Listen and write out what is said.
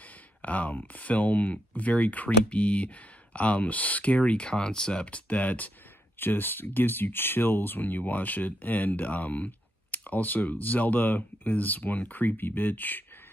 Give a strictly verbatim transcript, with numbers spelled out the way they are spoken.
Um, film, very creepy, um, scary concept that just gives you chills when you watch it. And, um, also Zelda is one creepy bitch.